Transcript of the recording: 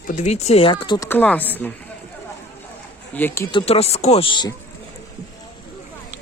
Подивіться, як тут класно. Які тут розкоші.